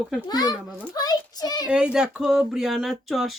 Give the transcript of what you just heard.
ওটা খুলো না বাবা। এই দেখো ব্রিয়ানার চশমা।